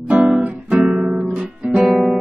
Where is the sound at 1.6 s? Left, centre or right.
Centre.